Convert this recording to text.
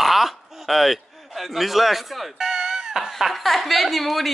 Ah, hey, niet slecht. Hij weet niet meer hoe die.